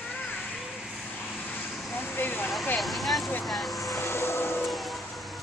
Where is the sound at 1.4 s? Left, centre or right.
Left.